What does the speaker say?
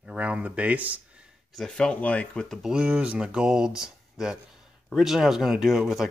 around the base, because I felt like with the blues and the golds that originally I was going to do it with